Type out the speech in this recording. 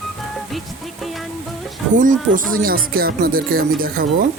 ফুল processing আজকে আপনাদেরকে আমি দেখাবো।